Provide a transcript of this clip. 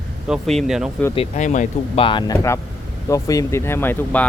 ตัวฟิล์มเดี๋ยวน้องฟิลติดให้ใหม่ทุกบานนะครับ ตัวฟิล์มติดให้ใหม่ทุกบาน